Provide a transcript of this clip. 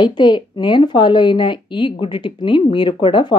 అయితే నేను ఫాలో అయిన ఈ గుడ్ టిప్ని మీరు కూడా